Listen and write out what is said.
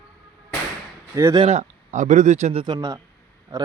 ఏదైనా అభివృద్ధి చెందుతున్న.